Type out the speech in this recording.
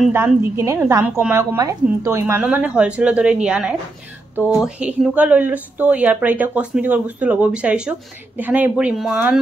দাম দি কিনে, দাম কমাই কমাই। তো ইমানো মানে হ'লচেলৰ দৰে দিয়া নাই। তো সেই সেনেকুৱা লৈ লৈছোঁ। তো ইয়াৰ পৰা এতিয়া কচমেটিকৰ বস্তু ল'ব বিচাৰিছোঁ। দেখা নাই, এইবোৰ ইমান।